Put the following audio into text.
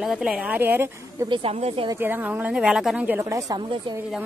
உலகத்தில் யார் யார் இப்படி சமூக சேவை செய்தாங்க அவங்கள வந்து வேலைக்காரன்னு சொல்லக்கூடாது. சமூக சேவை செய்தாங்க.